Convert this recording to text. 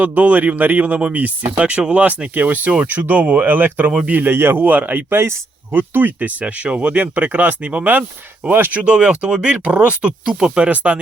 Доларів на рівному місці. Так що, власники ось цього чудового електромобіля Jaguar I-Pace, готуйтеся, що в один прекрасний момент ваш чудовий автомобіль просто тупо перестане.